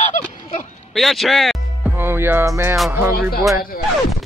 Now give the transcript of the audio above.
But y'all trash. Oh, y'all, man, I'm hungry, boy.